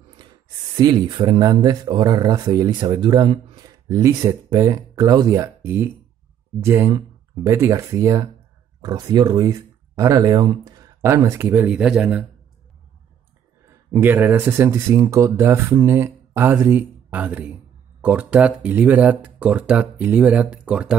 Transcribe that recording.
Silly Fernández, Hora Razo y Elizabeth Durán, Lizeth P, Claudia y Jen, Betty García, Rocío Ruiz, Ara León, Alma Esquivel y Dayana, Guerrera 65, Dafne, Adri, Adri. Cortad y liberad, cortad y liberad, cortad.